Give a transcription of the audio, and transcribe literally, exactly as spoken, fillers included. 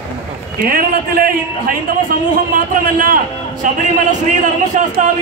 കേരളത്തിലെ ഹൈന്ദവ സമൂഹം മാത്രമല്ല, ശബരിമല ശ്രീ ധർമ്മശാസ്താവിന്റെ.